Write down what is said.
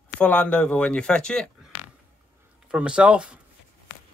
Full handover when you fetch it. From myself.